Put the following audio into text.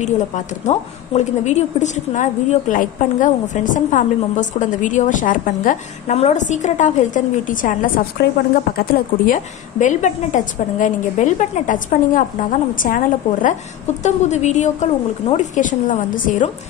வீடியோவில் பார்த்துருந்தோம். உங்களுக்கு இந்த வீடியோ பிடிச்சிருக்குன்னா வீடியோக்கு லைக் பண்ணுங்கள். உங்கள் friends and family members கூட இந்த வீடியோவை ஷேர் பண்ணுங்கள். நம்மளோட secret of health and beauty சேனலை சப்ஸ்கிரைப் பண்ணுங்கள். பக்கத்தில் கூடிய பெல் பட்டனை டச் பண்ணுங்கள். நீங்கள் பெல் பட்டனை டச் பண்ணீங்க அப்படின்னா தான் நம்ம சேனலில் போடுற புத்தம் புது வீடியோக்கள் உங்களுக்கு நோட்டிஃபிகேஷனில் வந்து சேரும்.